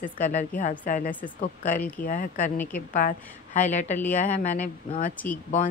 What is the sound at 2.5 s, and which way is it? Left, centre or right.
Speech, centre.